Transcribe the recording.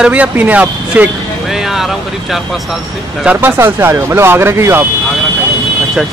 अरे भैया पीने आप शेक? मैं यहाँ आ रहा हूँ करीब 4-5 साल से। 4-5 साल से आ रहे हो, मतलब आगरा के ही हो आप? आगरा का ही। अच्छा।